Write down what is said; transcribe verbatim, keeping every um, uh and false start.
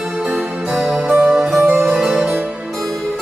(no speech)